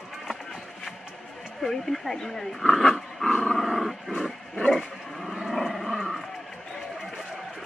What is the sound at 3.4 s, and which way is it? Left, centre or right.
Dog, centre.